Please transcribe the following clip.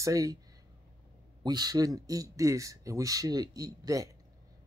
Say we shouldn't eat this and we should eat that.